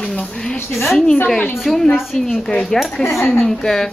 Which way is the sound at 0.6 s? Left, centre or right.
Left.